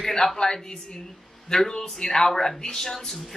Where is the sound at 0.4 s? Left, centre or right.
Left.